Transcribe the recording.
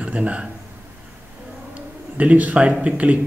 कर देना है। डिलीट फाइल पे क्लिक।